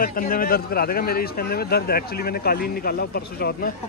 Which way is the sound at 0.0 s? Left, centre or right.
Left.